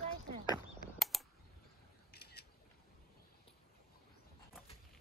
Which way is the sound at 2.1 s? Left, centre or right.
Left.